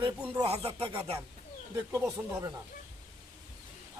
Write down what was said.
15,000 টাকা দাম, দেখতে পছন্দ হবে না।